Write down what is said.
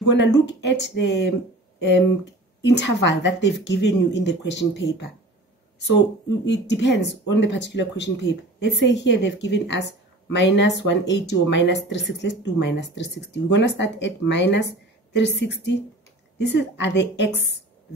You're going to look at the interval that they've given you in the question paper. So it depends on the particular question paper. Let's say here they've given us minus 180 or minus 360. Let's do minus 360. We're going to start at minus 360. This is are the x.